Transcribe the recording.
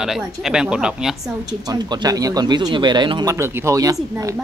Đấy, FM còn đọc nhá, còn chạy nhá. Còn ví dụ như về đấy nó không bắt được thì thôi nhá.